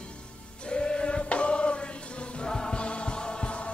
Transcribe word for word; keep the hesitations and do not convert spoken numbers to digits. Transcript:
Give glory to God.